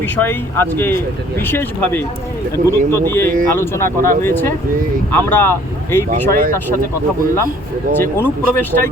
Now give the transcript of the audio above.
বিষয়েই আজকে বিশেষভাবে গুরুত্ব দিয়ে আলোচনা করা হয়েছে। আমরা এই বিষয়ে তার সাথে কথা বললাম যে অনুপ্রবেশটাই।